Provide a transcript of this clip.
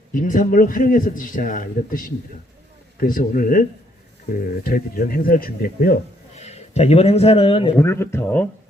임산물을 활용해서 드시자 이런 뜻입니다. 그래서 오늘 저희들이 이런 행사를 준비했고요. 자, 이번 행사는 오늘부터